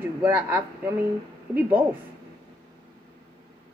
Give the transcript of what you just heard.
But I mean, it could be both.